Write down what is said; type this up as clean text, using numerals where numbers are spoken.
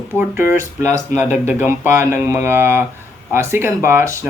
Supporters plus nadagdagan pa ng mga second batch.